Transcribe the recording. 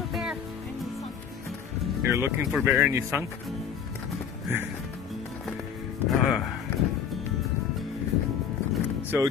Bear and he sunk. You're looking for bear and you sunk? So